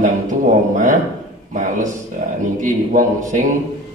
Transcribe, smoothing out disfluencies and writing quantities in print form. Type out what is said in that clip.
Ndang tuwa males. Niki wong sing.